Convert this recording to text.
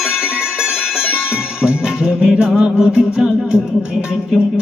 പഞ്ചമിരാവുദിച്ചാൽ പുഞ്ചിരിക്കും.